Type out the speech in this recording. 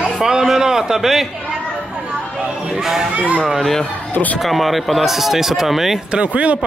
Fala, menor, tá bem? Ixi, Maria. Trouxe o Camaro aí pra dar assistência também. Tranquilo, pai?